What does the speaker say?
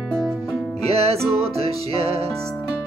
Jezu, Tyś jest.